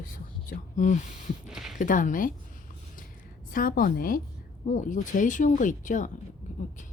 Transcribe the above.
수 없죠. 그 다음에 4번에 뭐 이거 제일 쉬운 거 있죠? 이렇게.